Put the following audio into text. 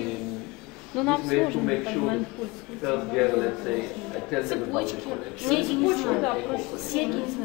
Ну, нам сложно, как First girl, let's say, I tell them about the collection. Цепочки, да, просто. Серьги, не знаю.